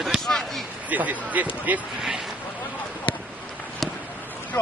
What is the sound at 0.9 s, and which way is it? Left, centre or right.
Speech, right.